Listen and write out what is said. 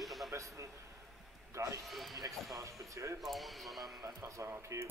Und am besten gar nicht irgendwie extra speziell bauen, sondern einfach sagen, okay,